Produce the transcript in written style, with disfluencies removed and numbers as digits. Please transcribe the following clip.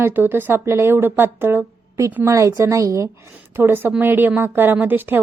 मळतो तसं आपल्याला एवढं पातळ पीठ मळायचं नाही आहे, थोडंसं मीडियम आकारामध्येच ठेवायचं.